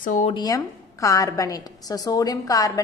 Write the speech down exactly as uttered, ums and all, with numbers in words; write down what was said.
Sodium carbonate. So sodium carbonate.